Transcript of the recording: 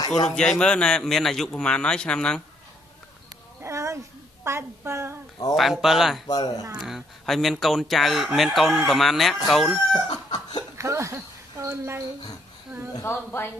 ពូលោកយាយមើលណែមានអាយុប្រហែលហើយឆ្នាំហ្នឹង? ហើយ87 87ហើយ ហើយមានកូនចៅ មានកូនប្រហែលអ្នកកូន? កូននៅ កូន8។